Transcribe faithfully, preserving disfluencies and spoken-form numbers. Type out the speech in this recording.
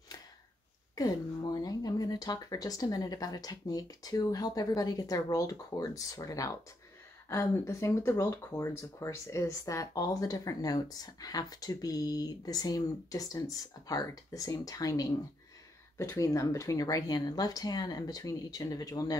Good morning. I'm gonna talk for just a minute about a technique to help everybody get their rolled chords sorted out. Um, the thing with the rolled chords, of course, is that all the different notes have to be the same distance apart, the same timing between them, between your right hand and left hand, and between each individual note.